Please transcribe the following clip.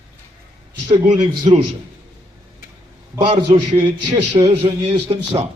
Szczególnych wzruszeń. Bardzo się cieszę, że nie jestem sam.